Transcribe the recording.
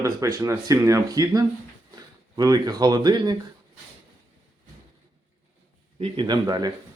Забезпечена всім необхідним. Великий холодильник. І йдемо далі.